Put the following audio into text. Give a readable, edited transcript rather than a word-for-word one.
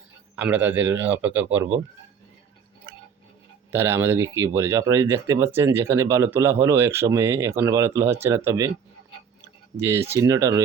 আমরা তাদের অপেক্ষা করব, তারা আমাদেরকে কী বলে। আপনারা দেখতে পাচ্ছেন যেখানে বালু তোলা হলো এক সময়ে, এখন বালু তোলা হচ্ছে না, তবে যে চিহ্নটা।